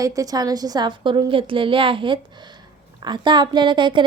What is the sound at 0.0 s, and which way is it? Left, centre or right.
A woman's voice, centre.